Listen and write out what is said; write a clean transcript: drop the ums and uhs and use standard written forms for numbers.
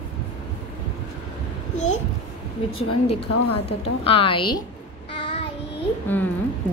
ये। Which one? दिखाओ, हाथ हटाओ। आई। I.